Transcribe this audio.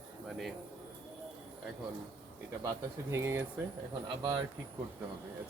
মানে এখন এটা বাতাসে ভেঙে গেছে, এখন আবার ঠিক করতে হবে।